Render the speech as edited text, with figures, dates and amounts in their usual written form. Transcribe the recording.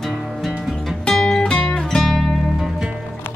(no speech)